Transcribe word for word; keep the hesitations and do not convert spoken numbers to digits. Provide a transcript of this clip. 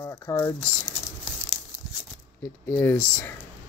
Uh, cards. It is.